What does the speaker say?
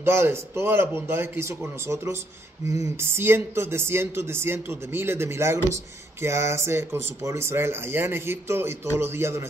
Todas las bondades que hizo con nosotros, cientos de cientos de cientos de miles de milagros que hace con su pueblo Israel allá en Egipto y todos los días de nuestra.